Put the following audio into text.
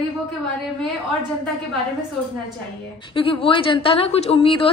गरीबों के बारे में और जनता के बारे में सोचना चाहिए, क्योंकि वो ही जनता ना कुछ उम्मीदों।